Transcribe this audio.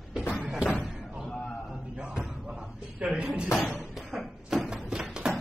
啊，變咗啊，即係你跟住。